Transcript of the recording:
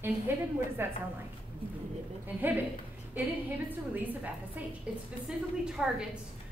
Inhibin, what does that sound like? Inhibit. Inhibit. It inhibits the release of FSH. It specifically targets